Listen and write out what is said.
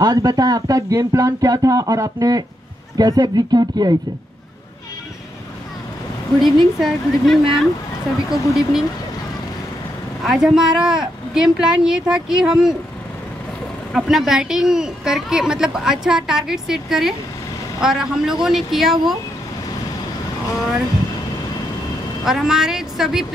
आज बताएं आपका गेम प्लान क्या था और आपने कैसे एग्जीक्यूट किया इसे? Good evening sir, good evening ma'am, सभी को गुड इवनिंग। आज हमारा गेम प्लान ये था कि हम अपना बैटिंग करके मतलब अच्छा टारगेट सेट करें और हम लोगों ने किया वो। और हमारे सभी।